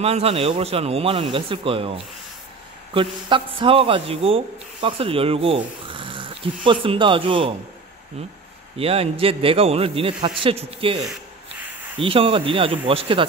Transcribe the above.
대만산 에어브러쉬 한 5만원인가 했을 거예요. 그걸 딱 사와가지고 박스를 열고 기뻤습니다 아주. 응? 야, 이제 내가 오늘 니네 다 칠해줄게. 이 형아가 니네 아주 멋있게 다.